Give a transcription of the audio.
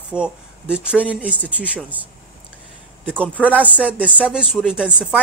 For the training institutions. The comptroller said the service would intensify.